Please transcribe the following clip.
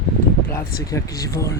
To placyk jakiś wolny.